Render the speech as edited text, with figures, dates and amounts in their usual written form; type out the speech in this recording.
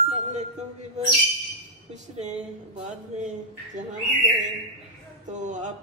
अस्सलाम वालेकुम व्यूअर्स, खुश रहें, आबाद रहें, जहाँ भी रहें। तो आप।